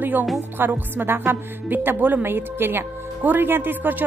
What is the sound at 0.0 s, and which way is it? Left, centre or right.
A woman's voice, right.